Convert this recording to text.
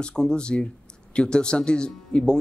Nos conduzir. Que o teu Santo e bom